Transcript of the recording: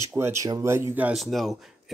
Gretsch, I'm letting you guys know.